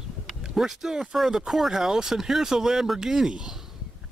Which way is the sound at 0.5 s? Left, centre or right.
Centre.